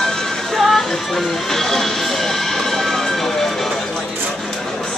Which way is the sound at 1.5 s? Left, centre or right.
Centre.